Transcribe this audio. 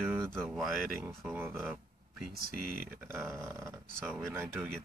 Do the wiring for the PC, so when I do get